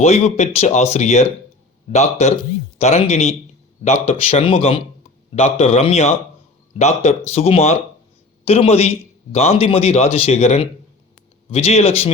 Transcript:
ஓய்வு பெற்ற ஆசிரியர் doctor Tharangini, doctor Shanmugam, doctor Ramya, doctor Sukumar, Thirumathi Kanthimathi Rajasekaran, Vijayalakshmi.